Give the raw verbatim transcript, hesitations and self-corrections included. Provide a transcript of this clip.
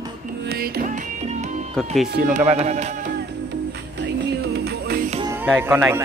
Cực kỳ xịn luôn các bác ơi. Đây con này.